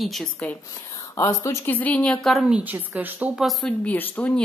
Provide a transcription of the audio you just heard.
А с точки зрения кармической, что по судьбе, что нет.